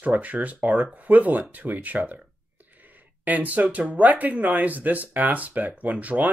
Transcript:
Structures are equivalent to each other. And so to recognize this aspect when drawing